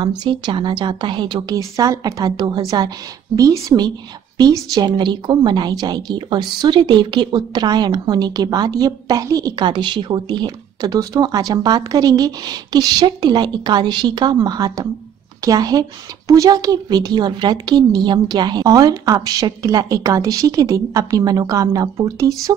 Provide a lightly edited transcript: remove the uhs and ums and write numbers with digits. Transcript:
से जाना जाता है, जो कि इस साल अर्थात 2020 में 20 जनवरी को मनाई जाएगी और सूर्यदेव के उत्तरायण होने के बाद ये पहली एकादशी होती है। तो दोस्तों, आज हम बात करेंगे कि षटतिला एकादशी का महात्म क्या है, पूजा की विधि और व्रत के नियम क्या है और आप षटतिला एकादशी के दिन अपनी मनोकामना पूर्ति, सुख।